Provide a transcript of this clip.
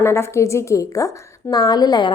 1.5 kg cake 4 layer.